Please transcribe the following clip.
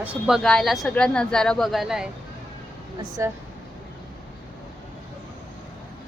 असं बघायला, सगळा नजारा बघायला आहे असं.